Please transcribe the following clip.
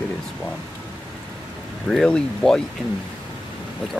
At this one. Really white and like a